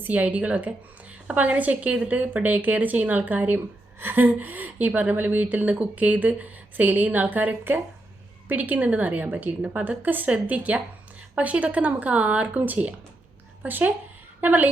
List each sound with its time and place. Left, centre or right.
0.0 s a woman's voice: right
9.6 s speech: centre
9.8 s a woman's voice: right